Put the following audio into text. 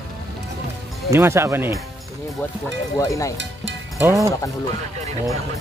Ini masak apa nih? Ini buat buah inai. Oh. Urakan hulu. Oh.